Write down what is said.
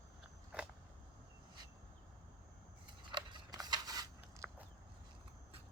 (no speech)